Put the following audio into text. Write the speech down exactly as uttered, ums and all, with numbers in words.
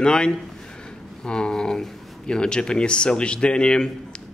Nine, um, you know, Japanese selvage denim.